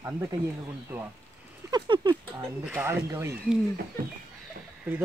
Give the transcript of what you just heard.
அந்த கையை எங்க கொண்டுட்டு வா. இந்த கால் இங்க வை.